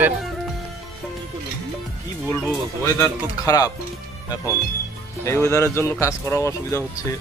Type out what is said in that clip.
কি বলবো, ওয়েদার তো খারাপ এখন, এই ওয়েদারের জন্য কাজ করাও অসুবিধা হচ্ছে।